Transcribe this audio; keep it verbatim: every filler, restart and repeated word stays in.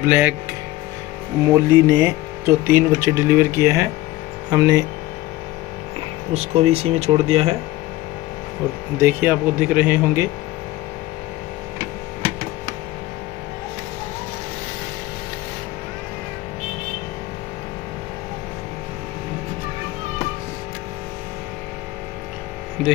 Black मोली ने जो तीन बच्चे डिलीवर किए हैं, हमने उसको भी इसी में छोड़ दिया है। और देखिए आपको दिख रहे होंगे।